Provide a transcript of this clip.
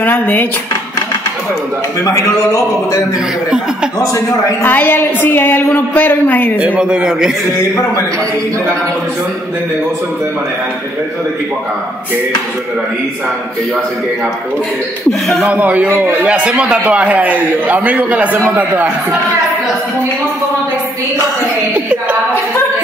De hecho. Una pregunta. Me imagino lo loco que ustedes han tenido que bregar. No, señor, ahí no. Sí, hay algunos pero, imagínense. Hemos tenido que... Sí, pero me imagino. De la composición del negocio que ustedes manejan, el resto del equipo acá, ¿qué funciones realizan? ¿Qué ellos hacen? ¿Qué aporte? No, yo le hacemos tatuaje a ellos. Amigos que le hacemos tatuaje. Los fungimos como testigos del trabajo.